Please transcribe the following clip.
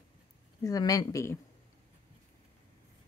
He's a mint bee.